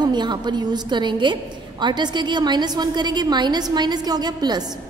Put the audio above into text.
हम यहाँ पर यूज करेंगे। आयोटा स्क्वायर की -1 करेंगे, माइनस माइनस क्या हो गया, प्लस।